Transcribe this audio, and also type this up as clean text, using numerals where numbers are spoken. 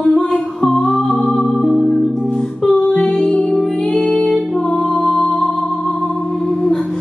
My heart, blame it on.